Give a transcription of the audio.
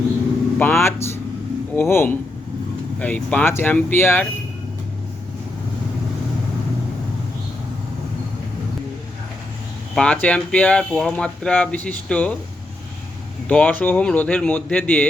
5 ohm, এই 5 ampere প্রবাহমাত্রা বিশিষ্ট 10 ohm রোধের মধ্যে দিয়ে।